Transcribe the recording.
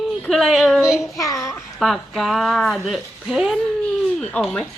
คืออะไรเอ่ย ดินสอ ปากกา the pen ออกไหม